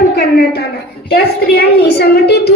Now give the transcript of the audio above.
करण्यात आला. त्या स्त्रियांनी संघटित.